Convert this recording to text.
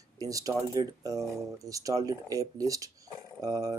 Installed app list.